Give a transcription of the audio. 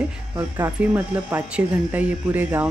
और काफ़ी मतलब 5-6 घंटा ये पूरे गांव।